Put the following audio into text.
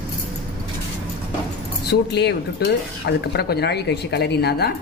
சூட்லேயே விட்டுட்டு அதுக்கப்புறம் கொஞ்ச நாளைக்கு கழிச்சு கலரினா தான்.